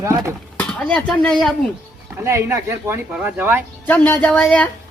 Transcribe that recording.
અલ્યા, ચમ નહીં આબુ? અલ્યા, એના ઘેર પાણી ભરવા જવાય? ચમ ના જવાય લ્યા?